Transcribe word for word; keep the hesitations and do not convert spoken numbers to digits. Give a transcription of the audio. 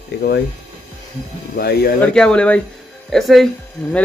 देखो भाई भाई और क्या बोले भाई, ऐसे ही मेरे।